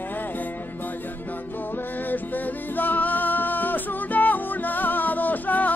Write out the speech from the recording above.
Vayan dando despedidas una a una, dos a.